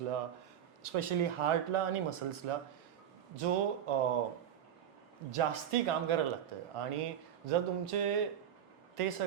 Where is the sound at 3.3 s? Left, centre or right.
Right.